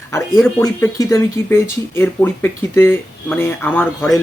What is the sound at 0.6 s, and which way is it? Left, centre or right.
Speech, centre.